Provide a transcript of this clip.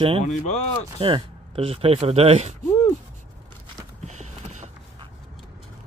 Shane. 20 bucks. Here, there's your pay for the day. Woo.